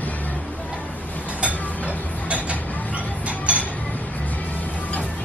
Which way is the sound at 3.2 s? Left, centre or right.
Right.